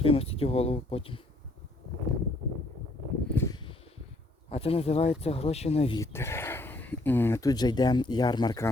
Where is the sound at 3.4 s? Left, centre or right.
Centre.